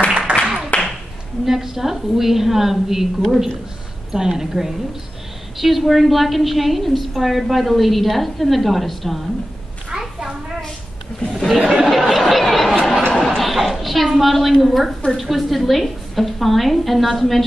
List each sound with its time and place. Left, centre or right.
0.7 s clapping: left
1.4 s a woman's voice: centre
11.3 s chatter: centre
13.1 s a sound: centre
13.4 s a woman's voice: centre